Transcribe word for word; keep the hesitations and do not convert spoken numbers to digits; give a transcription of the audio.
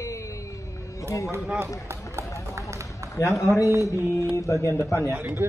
Yang ori di bagian depan ya.